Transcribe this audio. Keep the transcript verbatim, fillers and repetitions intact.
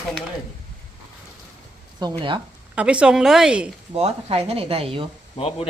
ส่งมาเลย ส่งแล้ว เอาไปส่งเลย บอถ้าใครท่านไหนได้อยู่ หมอผู้